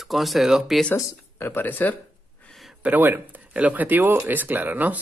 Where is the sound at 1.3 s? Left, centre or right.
Left.